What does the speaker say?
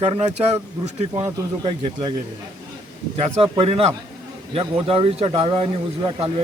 करण्याच्या दृष्टिकोनातून जो काही घेतला गेलेला आहे, त्याचा परिणाम या गोदावरीच्या डाव्या आणि उजव्या कालव्या.